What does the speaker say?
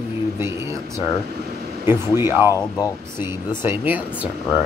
You the answer if we all don't see the same answer?